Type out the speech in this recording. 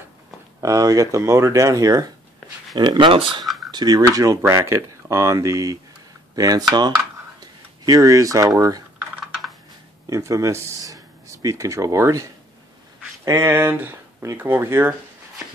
We got the motor down here, and it mounts to the original bracket on the bandsaw. Here is our infamous speed control board. And when you come over here,